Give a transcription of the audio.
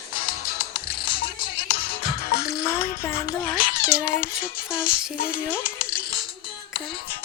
Bunlar bende var. Beray'ın çok fazla şeyleri yok. Bakın.